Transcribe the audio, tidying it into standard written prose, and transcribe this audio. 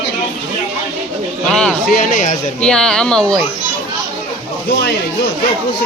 હા. છે નહીં હાજર. એ આમાં હોય. જો અહીંયા જો જો પૂછે.